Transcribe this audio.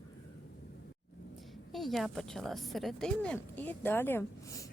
І я почала з середини і далі.